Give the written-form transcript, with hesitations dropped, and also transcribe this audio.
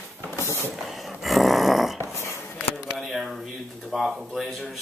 Okay, everybody, I reviewed the Debacle Blazers.